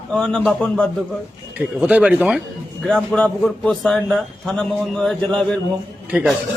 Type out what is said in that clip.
আমার নাম বাপন বাদ্যকর। ঠিক, কোথায় বাড়ি তোমার? গ্রাম পোড়াপুকুর, পোস্ট সারেন্ডা, থানা মোহাম্মদ, জেলা বীরভূম। ঠিক আছে।